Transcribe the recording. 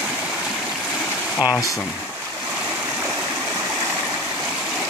Awesome.